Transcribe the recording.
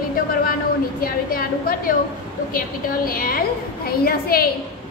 લીટો કરવાનો, નીચે આવી રીતે આડું કરી દો તો કેપિટલ એલ થઈ જશે.